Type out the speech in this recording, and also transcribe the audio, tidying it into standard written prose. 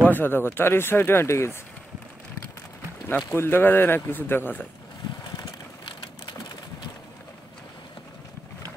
কুয়াশা দেখো চারি সাইডে হেঁটে গেছে, না কুল দেখা যায় না কিছু দেখা যায়।